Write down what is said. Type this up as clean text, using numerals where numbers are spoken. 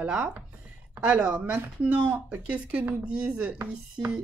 Voilà. Alors maintenant, qu'est-ce que nous disent ici?